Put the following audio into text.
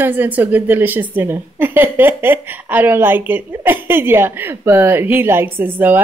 Turns into a good, delicious dinner. I don't like it. Yeah, but he likes it, so.